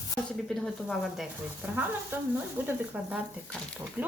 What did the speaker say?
Я собі підготувала деко із пергаментом, ну і буду викладати картоплю.